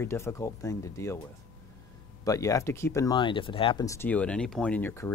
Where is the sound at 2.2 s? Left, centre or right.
Centre.